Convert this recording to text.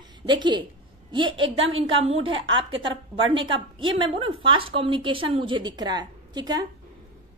देखिए ये एकदम इनका मूड है आपके तरफ बढ़ने का, ये मैं बोल रही हूँ फास्ट कम्युनिकेशन मुझे दिख रहा है, ठीक है।